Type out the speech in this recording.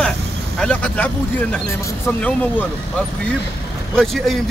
على قد العفو ديالنا حنايا ما كنتصنعوا ما والو. الكليب بغيتي اي.